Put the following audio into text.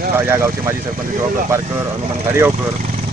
या गावचे माजी सरपंच दिवाकर पारकर, हनुमान घाडीगावकर.